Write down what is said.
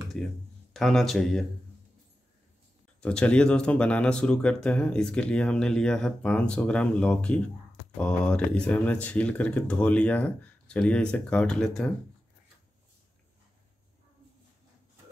होती है, खाना चाहिए। तो चलिए दोस्तों बनाना शुरू करते हैं। इसके लिए हमने लिया है 500 ग्राम लौकी और इसे हमने छील करके धो लिया है। चलिए इसे काट लेते हैं।